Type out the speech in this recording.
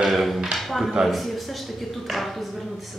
питання. Пане Олексію, все ж таки тут варто звернутися.